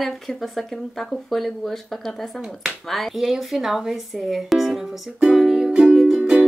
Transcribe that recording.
Porque a pessoa que não tá com fôlego hoje pra cantar essa música. Mas... E aí o final vai ser: se não fosse o cone e o Capitão.